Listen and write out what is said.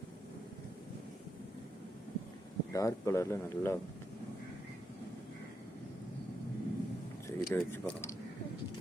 Dark கலரில் நல்லா வருது. சரி, இதை வச்சு பார்க்கலாம்.